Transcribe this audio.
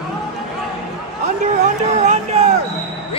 Under, under, under!